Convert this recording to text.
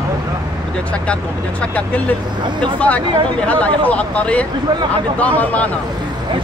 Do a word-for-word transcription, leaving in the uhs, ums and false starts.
بدي اتشكركم، بدي اتشكر كل كل سائق عمومي هلا يحو على الطريق عم بيتضامن معنا.